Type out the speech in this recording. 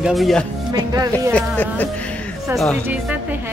मैंह्गा बी ऐ। मैंह्गा बी ऐ, हां। सस्ती चीज ते इत्थै है।